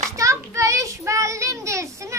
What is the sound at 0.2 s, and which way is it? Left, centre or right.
Child singing, right.